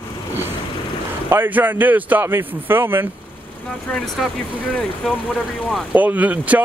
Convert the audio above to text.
All you're trying to do is stop me from filming. I'm not trying to stop you from doing anything. Film whatever you want. Well, tell